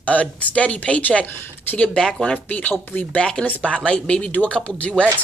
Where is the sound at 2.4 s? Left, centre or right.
Left.